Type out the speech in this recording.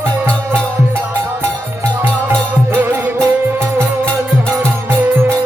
Hari বল, Hari বল।